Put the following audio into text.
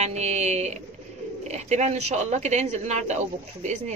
يعني احتمال ان شاء الله كده ينزل النهارده أو بكره بإذن.